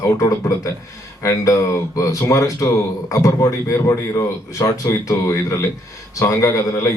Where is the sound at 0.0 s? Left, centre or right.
Left.